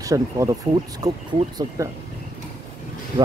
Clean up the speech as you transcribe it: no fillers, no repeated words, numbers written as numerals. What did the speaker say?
For the foods, cooked foods like that.